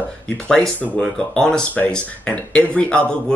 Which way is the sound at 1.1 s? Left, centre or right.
Centre.